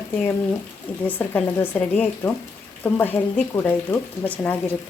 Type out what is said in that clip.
ಮತ್ತು ಇದು ಹೆಸರು ಕಾಳಿನ ದೋಸೆ ರೆಡಿ ಆಯಿತು. ತುಂಬ ಹೆಲ್ದಿ ಕೂಡ ಇದು, ತುಂಬ ಚೆನ್ನಾಗಿರುತ್ತೆ.